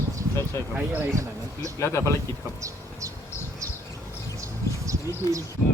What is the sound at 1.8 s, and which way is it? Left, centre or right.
Speech, left.